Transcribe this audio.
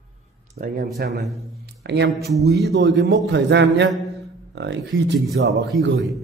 Đây, anh em xem này, anh em chú ý cho tôi cái mốc thời gian nhé. Đấy, khi chỉnh sửa và khi gửi.